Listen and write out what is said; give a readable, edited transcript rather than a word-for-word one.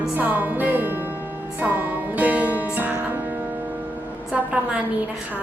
2 1 2 1 3 จะประมาณนี้นะคะ